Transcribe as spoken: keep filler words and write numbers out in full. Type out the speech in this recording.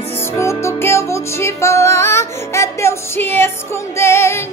Escuta o que eu vou te falar, é Deus te escondendo.